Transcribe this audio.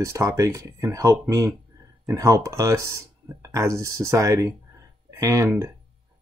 This topic and help me and help us as a society and